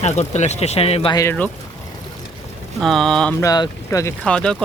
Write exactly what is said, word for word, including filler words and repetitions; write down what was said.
আগরতলা স্টেশনের বাইরের রূপ। আমরা একটু আগে খাওয়া দাওয়া।